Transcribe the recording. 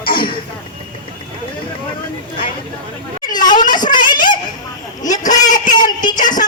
लावूनच राहिली निखळ येते आणि तिच्या.